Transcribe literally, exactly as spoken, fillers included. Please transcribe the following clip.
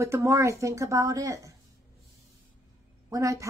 But the more I think about it, when I